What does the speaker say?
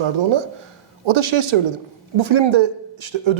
Vardı ona. O da şey söyledi. Bu film de işte ödül